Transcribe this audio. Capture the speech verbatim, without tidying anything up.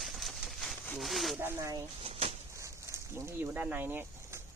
กิ่งที่อยู่ด้านใน กิ่งที่อยู่ด้านในเนี้ย